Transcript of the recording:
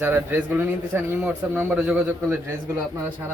যারা ড্রেসগুলো নিতে চান, ইমো হোয়াটসঅ্যাপ নাম্বারে যোগাযোগ করলে ড্রেসগুলো আপনারা সারা